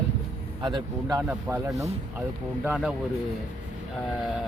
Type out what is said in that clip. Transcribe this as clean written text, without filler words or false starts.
அதற்கு உண்டான பலனும் அதுக்கு உண்டான ஒரு